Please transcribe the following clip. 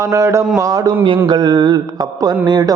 நடம் ஆடும் எங்கள் அப்பனிடம்.